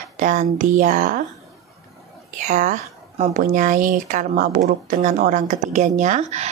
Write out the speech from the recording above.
Dan dia ya mempunyai karma buruk dengan orang ketiganya.